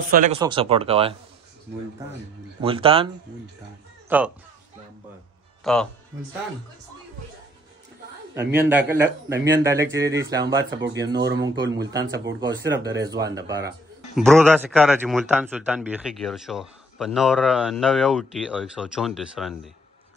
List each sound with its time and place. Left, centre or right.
0.1 s speech: right
2.6 s speech: centre
4.1 s a man's voice: centre
5.6 s a man's voice: centre
8.4 s speech: centre
11.1 s speech: right
11.4 s a man's voice: centre